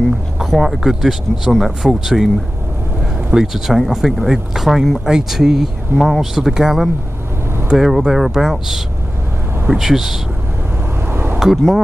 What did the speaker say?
Quite a good distance on that 14 litre tank. I think they claim 80 miles to the gallon, there or thereabouts, which is good mileage.